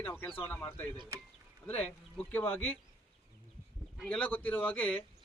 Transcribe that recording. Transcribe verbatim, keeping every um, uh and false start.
ನಾವು ಕೆಲಸವನ್ನ ಮಾಡ್ತಾ ಇದ್ದೇವೆ. ಅಂದ್ರೆ ಮುಖ್ಯವಾಗಿ ನಿಮಗೆಲ್ಲ ಗೊತ್ತಿರುವ ಹಾಗೆ.